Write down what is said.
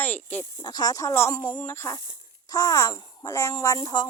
เก็บนะคะ ถ้าล้อมมุ้งนะคะ ถ้าแมลงวันทอง